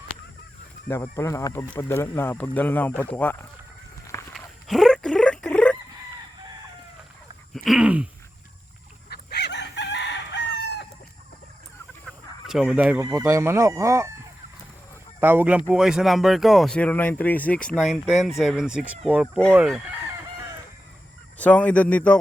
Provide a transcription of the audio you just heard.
Dapat pala nakapagdala na akong patuka. So, madami pa po tayo manok, ha? Tawag lang po kayo sa number ko, 0936-910-7644. So, ang edad nito,